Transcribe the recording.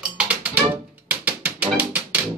(no speech)